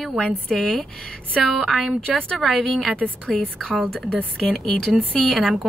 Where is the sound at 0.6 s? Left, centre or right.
Centre.